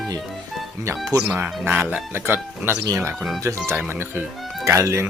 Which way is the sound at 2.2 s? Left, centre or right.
Right.